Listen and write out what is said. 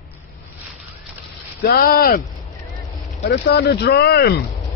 Dad! I just found a drone!